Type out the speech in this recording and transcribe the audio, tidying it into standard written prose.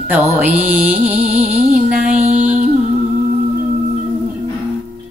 Tội này.